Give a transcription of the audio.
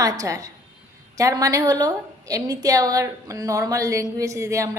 আচার, যার মানে হলো এমনিতে আবার নর্মাল ল্যাঙ্গুয়েজে যদি আমরা।